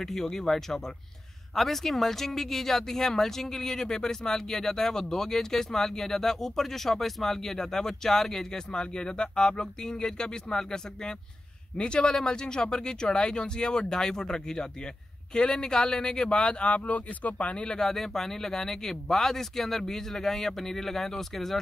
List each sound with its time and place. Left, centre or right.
0.0 s speech: centre; by 17.7 s left
17.7 s speech: centre